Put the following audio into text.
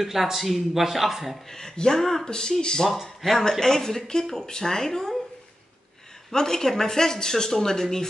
Laat zien wat je af hebt. Ja, precies. Wat heb je Gaan we even de kippen opzij doen. Want ik heb mijn vest, ze stonden er niet.